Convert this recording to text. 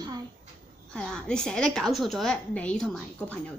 係。係啊，你成日都搞錯咗咧，你同埋個朋友。